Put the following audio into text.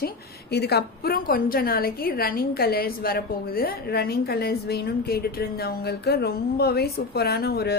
இதுக்கப்புறம் கொஞ்ச நாளைக்கு ரன்னிங் கலர்ஸ் வரப்போகுது. ரன்னிங் கலர்ஸ் வேணும்னு கேட்டுட்டு இருந்தவங்களுக்கு ரொம்பவே சூப்பரான ஒரு